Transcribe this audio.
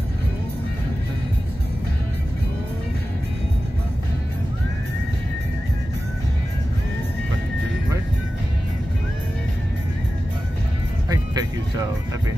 I thank you so. Happy.